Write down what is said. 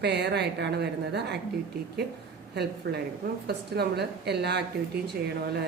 പെയറായിട്ടാണ് വരുന്നത്. ആക്ടിവിറ്റിക്ക് ഹെൽപ്ഫുൾ ആയിരിക്കും. അപ്പം ഫസ്റ്റ് നമ്മൾ എല്ലാ ആക്ടിവിറ്റിയും ചെയ്യണ പോലെ.